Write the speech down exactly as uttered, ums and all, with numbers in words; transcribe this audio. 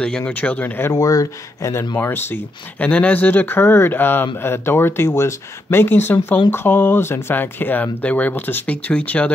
The younger children, Edward and then Marcy. And then as it occurred, um, uh, Dorothy was making some phone calls. In fact, um, they were able to speak to each other.